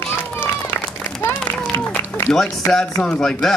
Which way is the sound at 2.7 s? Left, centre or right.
Centre.